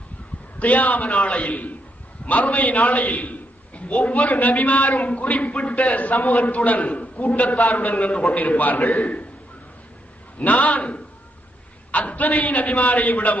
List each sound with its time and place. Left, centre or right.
0.6 s a man's voice: left
10.4 s a man's voice: left